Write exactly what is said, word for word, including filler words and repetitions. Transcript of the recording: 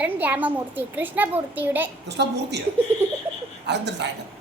രാമമൂർത്തി കൃഷ്ണമൂർത്തിയുടെ കൃഷ്ണപൂർത്തിയാ? അതെന്തൊരു സാധനം?